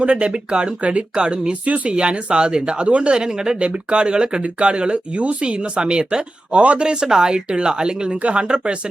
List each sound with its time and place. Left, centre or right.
0.0 s speech: right
2.0 s speech: right